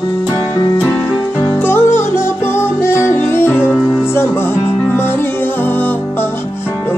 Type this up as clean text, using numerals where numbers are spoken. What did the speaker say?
Kolo na bondeli yo, Nzamba Maria.